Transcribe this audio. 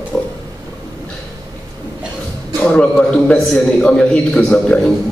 Arról akartunk beszélni, ami a hétköznapjaink.